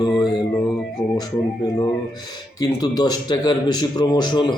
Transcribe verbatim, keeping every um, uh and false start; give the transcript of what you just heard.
এলো, প্রমোশন পেল, কিন্তু দশ টাকার বেশি প্রমোশন।